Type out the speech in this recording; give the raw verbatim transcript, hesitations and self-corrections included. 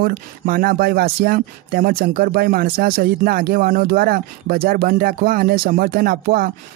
માનાભાઈ વાસિયા તેમજ શંકરભાઈ માણસા સહિતના આગેવાનો દ્વારા બજાર બંધ રાખવા અને સમર્થન આપવા.